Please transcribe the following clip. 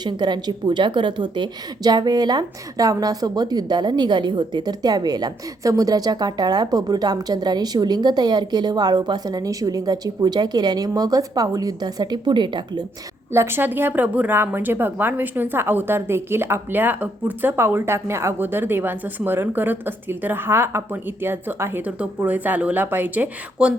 शंकरांची पूजा करत होते. ज्या वेळेला रावणासोबत युद्धाला निघाले होते, तर त्यावेळेला समुद्राच्या काठाला प्रभू रामचंद्राने शिवलिंग तयार केलं, वाळूपासून आणि शिवलिंगाची पूजा केल्याने मगच पाऊल युद्धासाठी पुढे टाकलं. लक्षात घ्या, प्रभू राम म्हणजे भगवान विष्णूंचा अवतार देखील आपल्या पुढचं पाऊल टाकण्या अगोदर देवांचं स्मरण करत असतील, तर हा आपण इतिहास जो आहे तर तो पुढे चालवला पाहिजे. कोणता?